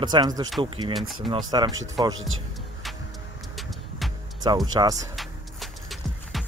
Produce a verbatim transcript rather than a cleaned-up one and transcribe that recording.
Wracając do sztuki, więc no, staram się tworzyć cały czas.